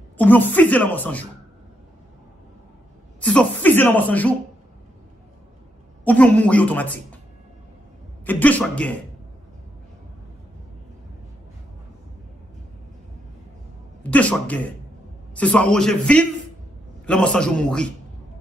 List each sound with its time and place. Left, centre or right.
0.2 s speech: centre
3.2 s speech: centre
6.0 s speech: centre
8.3 s speech: centre
14.0 s speech: centre